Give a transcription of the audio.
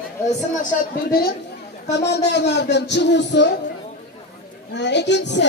Сынашат бири бирин. Командалардын чыгуусу. Экинчиси.